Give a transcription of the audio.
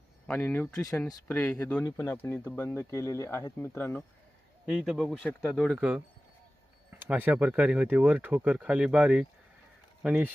आणि nutrition spray हे दोन्ही पण आपण इथं बंद केलेले आहेत मित्रांनो. हे इथं बघू शकता, दोडकं अशा प्रकारे होते, वर ठोकर खाली बारीक आणि.